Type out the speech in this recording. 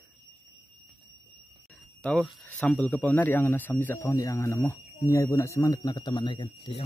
Da·o sam bilgipaona re·angana, samni ja·pangona re·angana mo. Niaibo na·simang nikna gita man·aigen.